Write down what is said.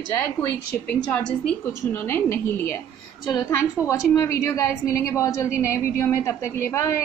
है, कोई shipping charges नहीं, कुछ उन्होंने नहीं लिया है। चलो, thanks for watching my video guys, मिलेंगे बहुत जल्दी नए वीडियो में, तब तक के लिए बाय।